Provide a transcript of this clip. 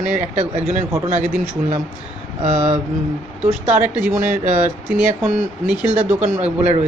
একজনের ঘটনা আগের দিন শুনলাম। তো তার একটা জীবনের, তিনি এখন নিখিলদার দোকান বলে রয়েছে।